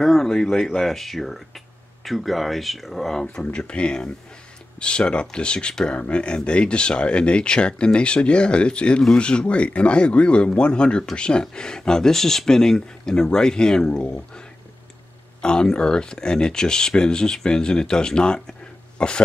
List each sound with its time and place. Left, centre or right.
0.0 s speech: centre
15.4 s speech: centre